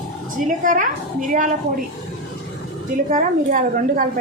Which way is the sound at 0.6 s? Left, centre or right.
Right.